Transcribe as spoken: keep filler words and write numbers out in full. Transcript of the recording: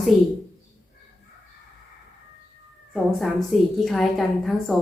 สี่ สอง สาม สี่ที่คล้ายกันทั้งสอง